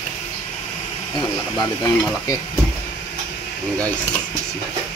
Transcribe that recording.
Ayan, nakadali tayong malaki. Ayan guys.